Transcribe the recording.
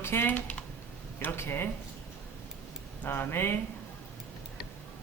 이렇게 이렇게, 그 다음에.